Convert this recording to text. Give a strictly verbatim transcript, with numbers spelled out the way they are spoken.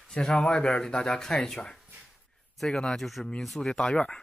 先上外边给大家看一圈。这个呢就是民宿的大院。